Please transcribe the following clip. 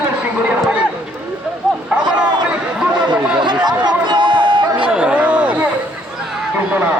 কিন্তু না।